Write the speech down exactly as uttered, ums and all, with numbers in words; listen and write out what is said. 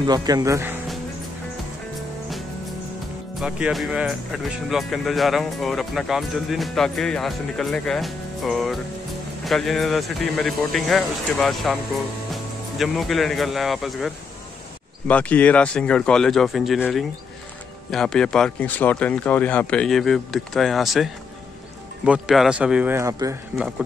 Block के अंदर। बाकी अभी मैं एडमिशन ब्लॉक के अंदर जा रहा हूँ और अपना काम जल्दी निपटा के यहाँ से निकलने का है। और कल यूनिवर्सिटी में रिपोर्टिंग है, उसके बाद शाम को जम्मू के लिए निकलना है वापस घर। बाकी ये रहा सिंहगढ़ college of engineering, यहाँ पे ये पार्किंग स्लॉट है इनका और यहाँ पे ये व्यू दिखता है यहाँ से, बहुत प्यारा सा व्यू है यहाँ पे। मैं आपको।